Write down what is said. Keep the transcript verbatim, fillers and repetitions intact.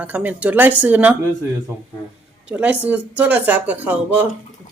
คอมเมนต์จดรายชื่อเนาะ นี่คือส่งปู จดรายชื่อโทรศัพท์กับเขาบ่